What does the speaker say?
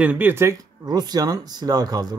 Şimdi bir tek Rusya'nın silahı kaldı.